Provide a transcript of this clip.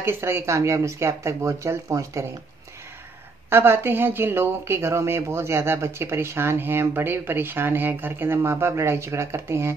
इस तरह के कामयाब नुस्खे आप तक बहुत जल्द पहुँचते रहें। अब आते हैं जिन लोगों के घरों में बहुत ज़्यादा बच्चे परेशान हैं, बड़े भी परेशान हैं, घर के अंदर माँ बाप लड़ाई झगड़ा करते हैं।